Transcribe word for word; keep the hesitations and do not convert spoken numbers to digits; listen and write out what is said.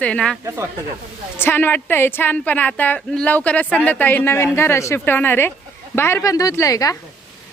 आहे ना. कसं वाटतं घर? छान वाटतंय, छान. पण आता लवकरच संध्याताई नवीन घरात शिफ्ट होणार आहे. बाहेर पण धुतलंय का?